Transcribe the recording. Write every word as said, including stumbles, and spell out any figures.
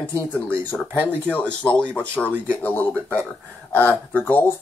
Seventeenth in the league, so their penalty kill is slowly but surely getting a little bit better. Uh, their goals